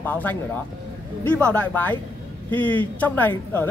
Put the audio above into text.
Báo danh ở đó. Đi vào Đại Bái thì trong này ở.